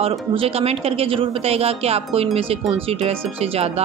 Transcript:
और मुझे कमेंट करके ज़रूर बताइएगा कि आपको इनमें से कौन सी ड्रेस सबसे ज़्यादा।